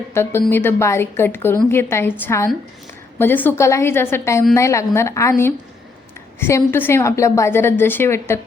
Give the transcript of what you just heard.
पण मी इथं बारीक कट करून घेत आहे छान, म्हणजे सुकालाही जास्त टाईम नाही लागणार आणि same to same आपल्या बाजारात जसे भेटतात.